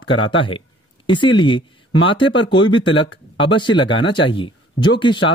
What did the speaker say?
कराता है। इसीलिए माथे पर कोई भी तिलक अवश्य लगाना चाहिए, जो कि।